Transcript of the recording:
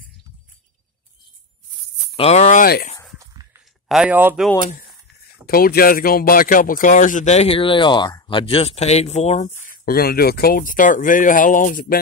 All right. How y'all doing? Told you I was going to buy a couple cars today. Here they are. I just paid for them. We're going to do a cold start video. How long's it been?